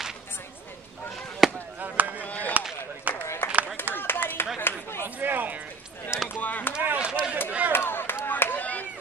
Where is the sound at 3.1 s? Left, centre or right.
Right.